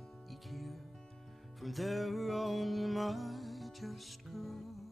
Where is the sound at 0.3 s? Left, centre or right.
Centre.